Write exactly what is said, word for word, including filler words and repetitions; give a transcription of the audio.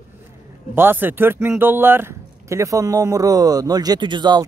Баасы төрт миң доллар. Телефон номуру ноль жети жүз алты.